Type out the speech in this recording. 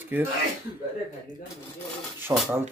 সকাল।